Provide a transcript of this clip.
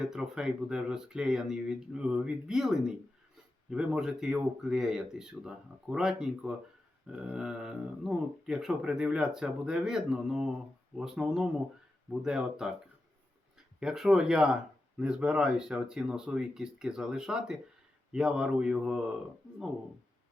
Трофей буде вже склеєний, відбілений, ви можете його вклеяти сюди. Акуратненько. Ну, якщо придивлятися, буде видно, але в основному буде отак. Якщо я не збираюся оці носові кістки залишати, я вару його, ну,